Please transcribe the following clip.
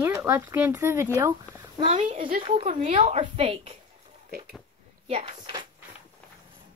Let's get into the video. Mommy, is this Pokemon real or fake? Fake. Yes.